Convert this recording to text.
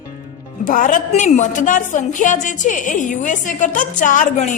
ભારતની મતદાર સંખ્યા જે છે એ યુએસએ કરતા 4 ગણી.